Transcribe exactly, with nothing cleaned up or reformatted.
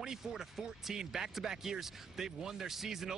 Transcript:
twenty-four to fourteen, back-to-back years they've won their season.